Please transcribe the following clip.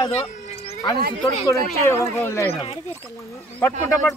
అని తొడుక్కొని వచ్చి వంక వదిలేసినారు. పట్టుకుంటే.